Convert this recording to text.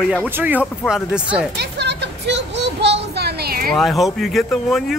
But yeah, which are you hoping for out of this set? Oh, this one with the two blue bows on there. Well, I hope you get the one you